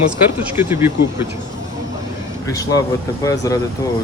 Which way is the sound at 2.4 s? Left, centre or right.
Centre.